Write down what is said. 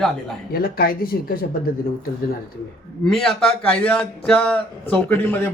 आलेला आहे. याला कायदेशीर कशा पद्धतीने उत्तर देणार आहे तुम्ही? मी आता कायद्याच्या चौकटीमध्ये.